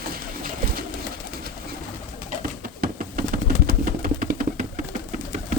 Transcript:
(no speech)